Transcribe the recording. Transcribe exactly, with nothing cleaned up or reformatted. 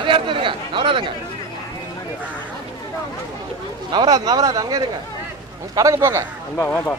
நவராதங்க, நவராது நவராது, அங்கே இருங்க. உங்க கடைக்கு போங்க. அன்பா வாப்பா.